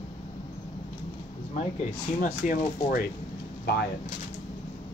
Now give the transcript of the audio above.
This mic, a Syma CM048. Buy it.